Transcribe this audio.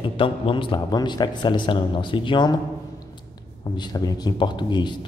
Então vamos lá, vamos estar aqui selecionando o nosso idioma. Vamos estar vindo aqui em português.